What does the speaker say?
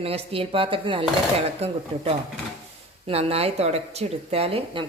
Steel പാത്രത്തിൽ നല്ല തിളക്കം കിട്ടും കേട്ടോ. നന്നായി തുടച്ചെടുത്താൽ.